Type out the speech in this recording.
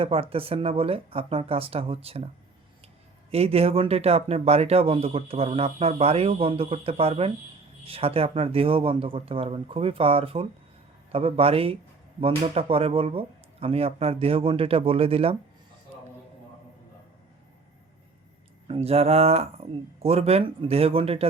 পারতেছেন না বলে আপনার কাজটা হচ্ছে না। এই দেহগণ্ডিটা আপনি বাড়িটাও বন্ধ করতে পারবেন, আপনার বাড়িও বন্ধ করতে পারবেন, সাথে আপনার দেহও বন্ধ করতে পারবেন। খুবই পাওয়ারফুল। তবে বাড়ি বন্ধটা পরে বলবো, আমি আপনার দেহগণ্ডিটা বলে দিলাম। যারা করবেন দেহগণ্ডিটা।